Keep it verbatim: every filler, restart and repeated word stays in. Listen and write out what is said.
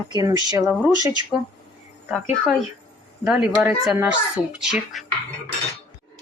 Кину ще лаврушечку. Так, і хай далі вариться наш супчик.